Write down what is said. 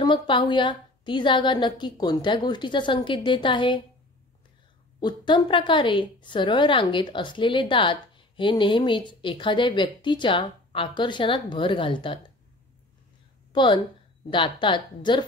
मग पाहूया ती जागा नक्की कोणत्या गोष्टीचा संकेत देत आहे. उत्तम प्रकारे सरळ रांगेत असलेले दात हे नेहमीच एखाद्या व्यक्तीच्या आकर्षणात भर घालतात. पण दातात जर